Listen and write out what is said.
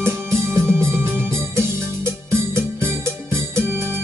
(no speech)